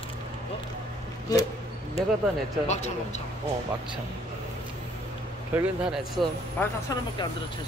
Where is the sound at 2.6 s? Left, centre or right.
Left.